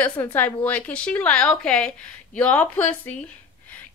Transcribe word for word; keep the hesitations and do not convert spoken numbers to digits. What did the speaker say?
Some type of way, cause she like, okay, y'all pussy.